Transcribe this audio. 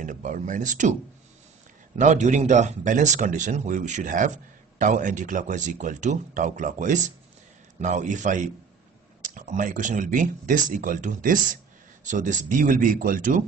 To the power minus 2. Now during the balanced condition, we should have tau anticlockwise equal to tau clockwise. Now if my equation will be this equal to this, so this B will be equal to